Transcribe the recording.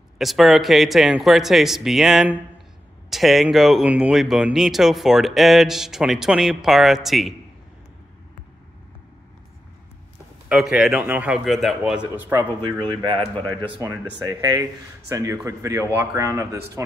Espero que te encuentres bien. Tengo un muy bonito Ford Edge 2020 para ti. Okay, I don't know how good that was. It was probably really bad, but I just wanted to say, hey, send you a quick video walk around of this